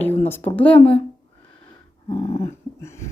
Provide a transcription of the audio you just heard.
У нас проблеми.